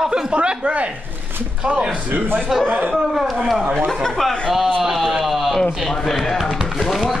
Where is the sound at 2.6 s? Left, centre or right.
Right.